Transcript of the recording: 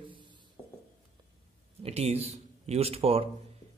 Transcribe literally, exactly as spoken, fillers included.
It is used for.